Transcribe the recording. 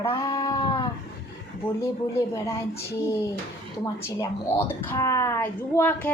বলে বলে বেড়াইছে তোমার ছেলে মদ খায়, জুয়া।